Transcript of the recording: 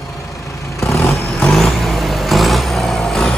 (no speech)